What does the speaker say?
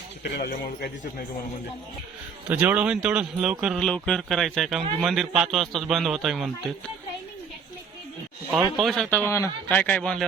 छत्री लागल्यामुळे काही दिसत नाही तुम्हाला मंदिर. तर जेवढं होईल तेवढं लवकर लवकर करायचं आहे, कारण की मंदिर 5 वाजताच बंद होत आहे म्हणते. पाहू शकता, बघा ना काय काय बनलं.